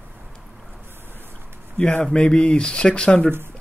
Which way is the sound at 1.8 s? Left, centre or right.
Centre.